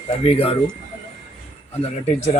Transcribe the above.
రవి గారు, అందులో నటించిన.